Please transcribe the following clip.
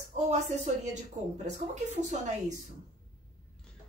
Ou assessoria de compras? Como que funciona isso?